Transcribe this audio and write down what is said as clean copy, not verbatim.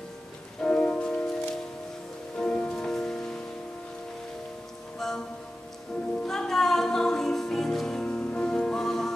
Well, let that lonely feeling.